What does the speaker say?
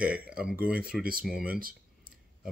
Okay, I'm going through this moment.